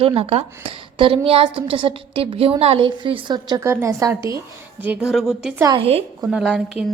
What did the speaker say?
नका. तर मी आज तुमच्यासाठी टिप घेऊन आले फ्रीज स्वच्छ करण्यासाठी, जे घरगुतीच आहे, कुणाला आणखीन.